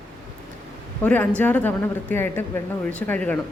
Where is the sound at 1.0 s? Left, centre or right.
Centre.